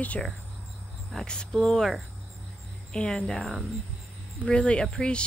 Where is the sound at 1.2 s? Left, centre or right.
Centre.